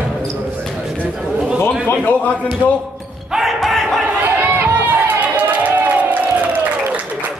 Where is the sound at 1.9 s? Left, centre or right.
Centre.